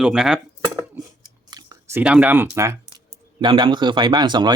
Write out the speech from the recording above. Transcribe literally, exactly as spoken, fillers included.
รุปนะครับ สีดำดำนะ ดำดำก็คือไฟบ้าน